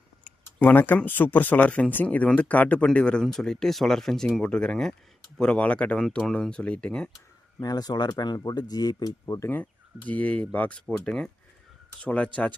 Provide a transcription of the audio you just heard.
வணக்கம். Super solar fencing. இது வந்து காட்டுப்பண்டி வருதுன்னு சொல்லிட்டு சோலார் ஃபென்சிங் போட்டிருக்கிறேங்க. பூரா வாழைக்காட்டை வந்து தோண்டுதுன்னு சொல்லிட்டுங்க. மேலே சோலார் பேனல் போட்டு ஜிஐ பைப் போட்டுங்க, ஜிஐ பாக்ஸ் போட்டுங்க, சோலார் சார்ஜ்.